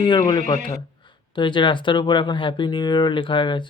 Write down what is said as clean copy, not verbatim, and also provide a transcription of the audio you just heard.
ইয়ার বলে কথা। তো এই যে রাস্তার উপর এখন happy new year লেখা হয়ে গেছে।